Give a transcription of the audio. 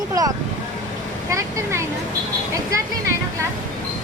Clock. Correct 9, exactly 9 o'clock.